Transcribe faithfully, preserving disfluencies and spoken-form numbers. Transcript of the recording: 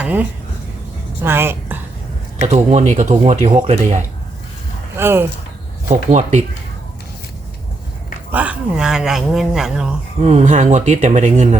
น ไม่ จะถูกงวดนี้ก็ถูกงวดที่หกเลยได้ใหญ่ เออ หกงวดติด ว่าน่าได้เงินน่ะเนาะ อืมห้างวดติดแต่ไม่ได้เงินนะ